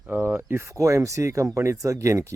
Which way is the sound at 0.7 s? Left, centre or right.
Right.